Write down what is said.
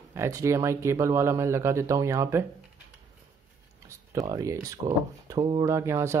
HDMI cable वाला मैं लगा देता हूँ यहाँ पे। तो और ये इसको थोड़ा यहाँ से।